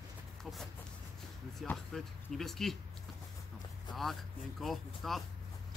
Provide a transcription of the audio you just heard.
Hop. Pozycja, chwyt, niebieski. Dobra, tak, miękko, ustaw.